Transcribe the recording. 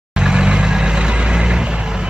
(no speech)